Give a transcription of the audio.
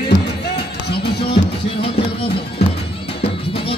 Şabaşa Şêrhat Yılmaz. Ji bo.